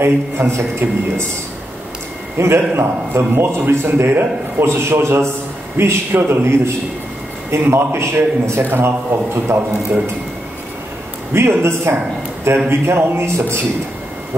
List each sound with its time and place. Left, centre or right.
0.0 s a man's voice: right
2.3 s a man's voice: right
4.6 s a man's voice: right
6.4 s a man's voice: right
7.7 s a man's voice: right
11.3 s a man's voice: right